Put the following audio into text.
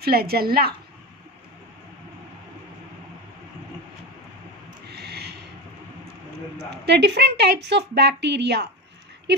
Flagella. The different types of bacteria. If